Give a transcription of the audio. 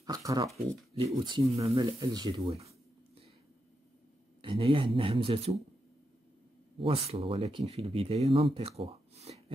أقرأ لأتم ملء الجدول. هنايا عندنا همزة وصل، ولكن في البداية ننطقها.